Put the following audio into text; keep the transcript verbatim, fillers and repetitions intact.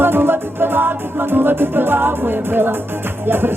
Підманула, підвела, підманула, підвела, моя мила. Я.